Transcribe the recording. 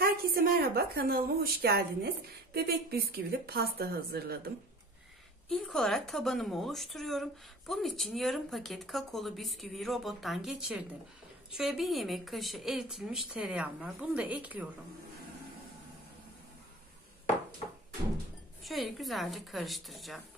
Herkese merhaba, kanalıma hoş geldiniz. Bebek bisküvili pasta hazırladım. İlk olarak tabanımı oluşturuyorum. Bunun için yarım paket kakaolu bisküvi robottan geçirdim. Şöyle bir yemek kaşığı eritilmiş tereyağım var. Bunu da ekliyorum. Şöyle güzelce karıştıracağım.